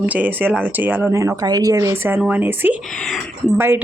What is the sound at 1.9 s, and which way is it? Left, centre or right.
Speech, right.